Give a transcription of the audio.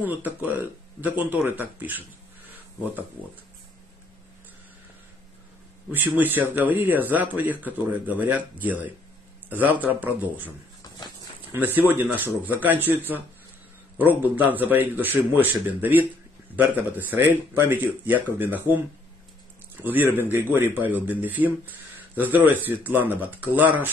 Ну, такое, закон Торы так пишет. Вот так вот. В общем, мы сейчас говорили о заповедях, которые говорят «делай». Завтра продолжим. На сегодня наш урок заканчивается. Урок был дан за память души Мойша бен Давид, Берта бат Исраэль, памяти Яков бен Нахум, Лвира бен Григорий, Павел бен Нефим, за здоровье Светлана бат Клара.